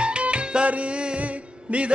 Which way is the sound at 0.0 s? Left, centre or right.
Right.